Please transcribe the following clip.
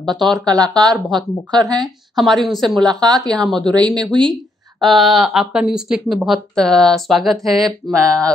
बतौर कलाकार बहुत मुखर हैं। हमारी उनसे मुलाकात यहाँ मदुरई में हुई। आपका न्यूज़ क्लिक में बहुत स्वागत है।